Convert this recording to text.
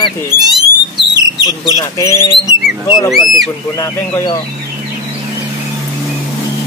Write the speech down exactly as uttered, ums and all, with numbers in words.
Di bun-bunake, engko lebar dibun-bunake kaya.